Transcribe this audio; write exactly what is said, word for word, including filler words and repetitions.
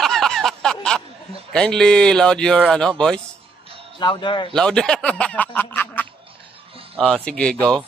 Kindly loud your ano, voice. Louder. Louder. Ah, sige, go.